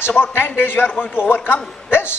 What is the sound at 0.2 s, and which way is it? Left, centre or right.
A man's voice, left.